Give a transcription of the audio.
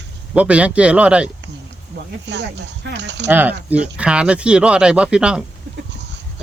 บ่เป็นหยังเจ้ รอได้ บอกเอฟซีว่าอีก 5 นาที อีก 5 นาทีรอได้บ่พี่น้อง